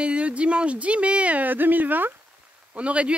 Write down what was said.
Le dimanche 10 mai 2020, on aurait dû